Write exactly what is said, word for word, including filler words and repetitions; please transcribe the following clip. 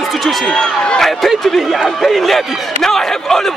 Institution. I paid to be here. I'm paying levy. Now I have all.